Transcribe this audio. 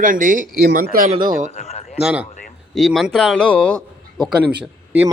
చూడండి, ఈ మంత్రాలలో నానా, ఈ మంత్రాలలో ఒక్క నిమిషం. ఈ